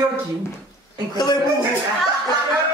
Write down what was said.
Ele é burro.